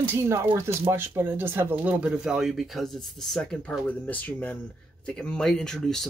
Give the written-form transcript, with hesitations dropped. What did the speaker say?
17, not worth as much, but it does have a little bit of value because it's the second part where the Mystery Men, I think it might introduce some